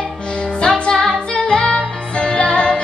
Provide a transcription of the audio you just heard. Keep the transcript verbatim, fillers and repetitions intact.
Sometimes it loves, love.